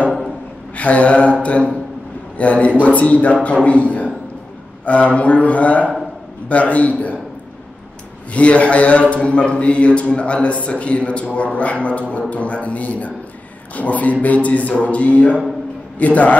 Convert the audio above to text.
حياة يعني وتيدة قوية آملها بعيدة، هي حياة مبنية على السكينة والرحمة والطمأنينة. وفي بيت الزوجية.